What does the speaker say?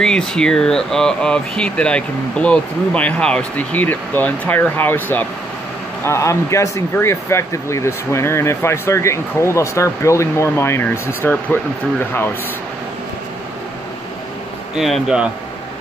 Here of heat that I can blow through my house to heat the entire house up. I'm guessing very effectively this winter, and if I start getting cold, I'll start building more miners and start putting them through the house. And